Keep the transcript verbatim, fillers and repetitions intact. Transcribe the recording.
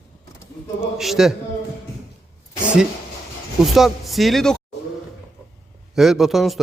İşte. Si Ustam sihirli dok. Evet Batuhan Usta.